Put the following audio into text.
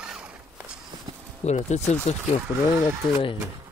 Kura te tsep tsoj ch'o, pero ra te ra.